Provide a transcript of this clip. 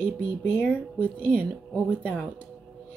it be bare within or without.